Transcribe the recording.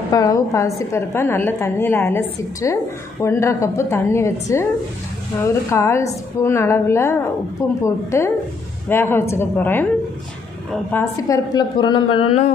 அளவு பாசிப்பருப்பை நல்லா தண்ணியில் அலசிட்டு 1.5 கப்பு தண்ணி வச்சு ஒரு 1/4 ஸ்பூன் அளவில் உப்பும் போட்டு வேக வச்சுக்க போகிறேன். பாசிப்பருப்பில் பூரணம் பண்ணணும்னு.